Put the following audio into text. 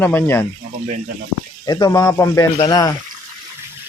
Naman yan. Mga pambenta na po. Ito mga pambenta na.